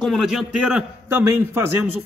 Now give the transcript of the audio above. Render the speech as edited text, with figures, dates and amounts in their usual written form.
Como na dianteira, também fazemos o